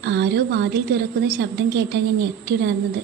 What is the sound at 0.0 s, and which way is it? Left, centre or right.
A woman's voice, right.